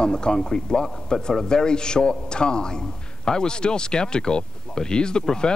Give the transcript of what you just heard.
On the concrete block, but for a very short time. I was still skeptical, but he's the professor.